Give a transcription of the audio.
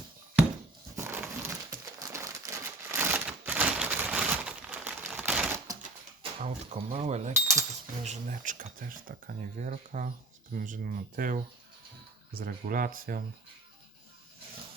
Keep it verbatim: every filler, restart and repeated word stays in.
Autko małe, lekkie, to sprężyneczka też taka niewielka. Sprężyna na tył z regulacją.